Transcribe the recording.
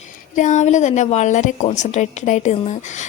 രാവിലെ തന്നെ വളരെ കോൺസെൻട്രേറ്റഡ് ആയിട്ട് നിന്ന്.